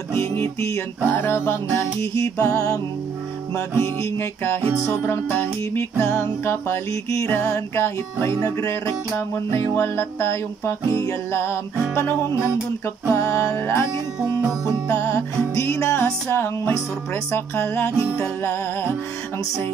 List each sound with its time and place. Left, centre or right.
0.1 s music: left
3.5 s music: left
6.9 s music: left
9.5 s music: left
14.9 s music: left